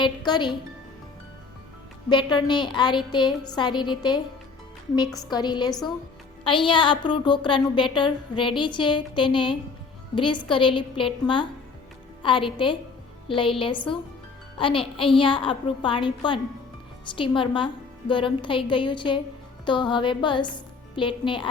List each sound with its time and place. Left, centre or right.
0.3 s a woman's voice: centre
2.0 s a woman's voice: centre
5.3 s a woman's voice: centre